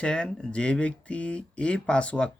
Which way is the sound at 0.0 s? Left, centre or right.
Centre.